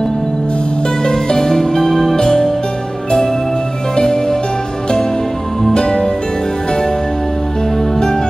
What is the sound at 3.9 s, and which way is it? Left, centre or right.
Music, centre.